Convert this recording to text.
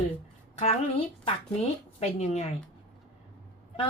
ครั้งนี้ปักนี้เป็นยังไง